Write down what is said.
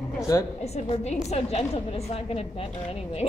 Good. I said we're being so gentle, but it's not going to dent or anything.